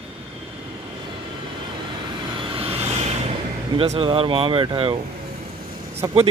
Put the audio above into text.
इनका सरदार वहाँ बैठा है, वो सबको।